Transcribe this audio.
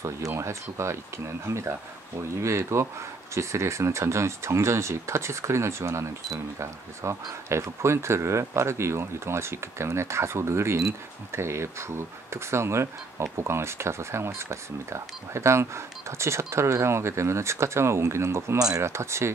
이용을 할 수가 있기는 합니다. 뭐 이외에도 G3X는 정전식 터치 스크린을 지원하는 기종입니다. 그래서 F 포인트를 빠르게 이동할 수 있기 때문에 다소 느린 형태의 F 특성을 보강을 시켜서 사용할 수가 있습니다. 해당 터치 셔터를 사용하게 되면 측각점을 옮기는 것뿐만 아니라 터치